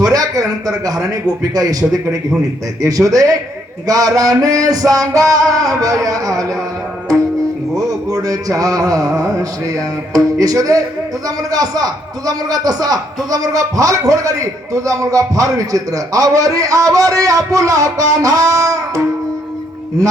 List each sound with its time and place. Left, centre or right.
0.1 s a man's voice: right
7.8 s a man's voice: right